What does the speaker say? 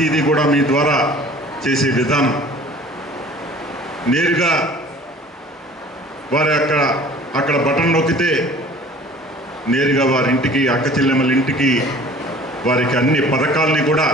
ఇది కూడా మీ ద్వారా చేసే విధానం నేరుగా వారి అక్కడ బటన్ నొక్కితే నేరుగా వారి ఇంటికి, అక్క చెల్లెమ్మల ఇంటికి వారికి అన్ని పథకాలని కూడా.